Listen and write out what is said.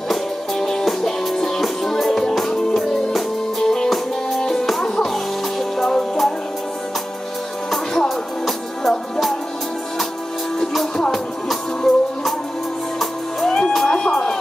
My heart is a love dance. My heart is a love dance. 'Cause your heart is romance. 'Cause my heart.